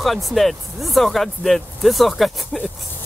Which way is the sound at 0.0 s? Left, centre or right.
Centre.